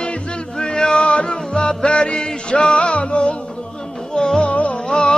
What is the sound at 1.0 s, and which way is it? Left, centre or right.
Music, left.